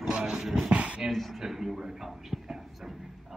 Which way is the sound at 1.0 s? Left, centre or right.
Centre.